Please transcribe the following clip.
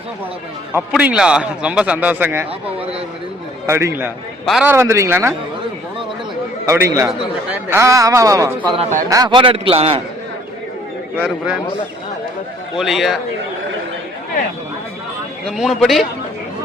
அப்படிங்களா? ரொம்ப சந்தோஷங்க. அப்படிங்களா? வார வாரம் வந்துடுவீங்களாண்ணா? அப்படிங்களா? ஆ, ஆமாம் ஆமாம் ஆமாம். ஆ, ஃபோட்டோ எடுத்துக்கலாம். வேறு ஃப்ரெண்ட்ஸ், கோழிங்க இந்த 3 படி.